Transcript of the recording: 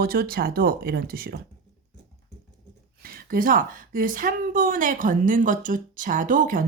조차도 이런 뜻으로. 그래서 그 3분에 걷는 것조차도.